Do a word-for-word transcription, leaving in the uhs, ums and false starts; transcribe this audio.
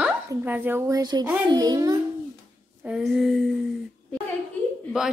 Tem que fazer o recheio de É cima. Mesmo? Aqui. Bom,